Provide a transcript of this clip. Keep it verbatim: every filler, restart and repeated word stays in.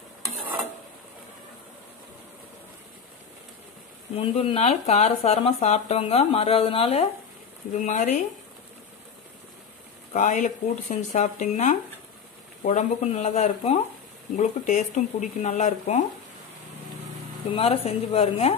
முந்தின நாள் காரசாரமாக சாப்பிட்டவங்க மறாவது நாள் இது மாதிரி காயில் கூட்டு செஞ்சு சாப்பிட்டிங்கன்னா உடம்புக்கும் நல்லதாக இருக்கும், உங்களுக்கு டேஸ்ட்டும் பிடிக்கும், நல்லா இருக்கும். இது மாதிரி செஞ்சு பாருங்க.